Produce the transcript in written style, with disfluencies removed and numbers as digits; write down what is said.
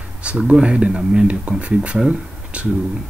So go ahead and amend your config file to